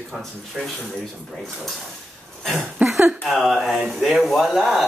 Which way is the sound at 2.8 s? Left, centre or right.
Right.